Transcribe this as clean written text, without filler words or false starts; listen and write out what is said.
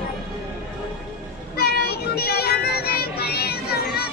Pero yo no sé cuáles son los.